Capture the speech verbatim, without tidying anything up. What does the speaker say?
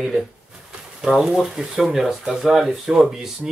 Про лодки все мне рассказали, все объяснили.